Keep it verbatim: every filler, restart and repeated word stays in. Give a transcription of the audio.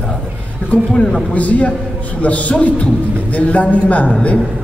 E compone una poesia sulla solitudine dell'animale.